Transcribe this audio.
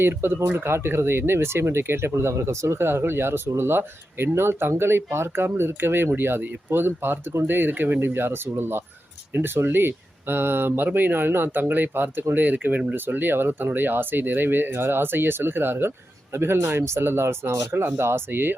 இருப்பது போன்று காட்டுகிறது, என்ன விஷயம் என்று கேட்டபொழுது அவர்கள் சொல்கிறார்கள், யா ரசூலுல்லாஹ், என்னால் தங்களை பார்க்காமல் இருக்கவே முடியாது, எப்போதும் பார்த்து கொண்டே இருக்க வேண்டும் யா ரசூலுல்லாஹ் என்று சொல்லி, மறுமை நாளில் நான் தங்களை பார்த்து கொண்டே இருக்க வேண்டும் என்று சொல்லி அவர்கள் தன்னுடைய ஆசையை சொல்கிறார்கள். நபிகள் நாயகம் ஸல்லல்லாஹு அலைஹி வஸல்லம் அவர்கள் அந்த ஆசையை